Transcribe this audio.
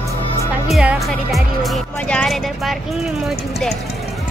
काफ़ी ज़्यादा ख़रीदारी हो रही है। बाज़ार इधर पार्किंग भी मौजूद है।